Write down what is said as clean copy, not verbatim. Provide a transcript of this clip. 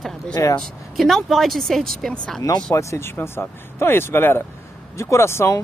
Gente, que não pode ser dispensado. Não pode ser dispensado. Então é isso, galera. De coração.